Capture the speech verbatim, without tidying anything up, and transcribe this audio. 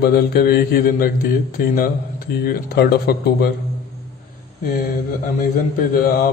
बदल कर एक ही दिन रख दिए, three ना three third of October. Amazon पे आप।